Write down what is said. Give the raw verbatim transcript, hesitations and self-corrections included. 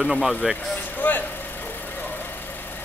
Nummer sechs.